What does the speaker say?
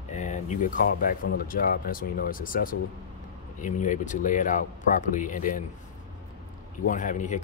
And you get called back for another job. That's when you know it's successful, and when you're able to lay it out properly, and then you won't have any hiccups.